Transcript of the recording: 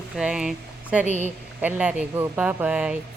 Friend. ಸರಿ, ಎಲ್ಲರಿಗೂ ಬಾಯ್.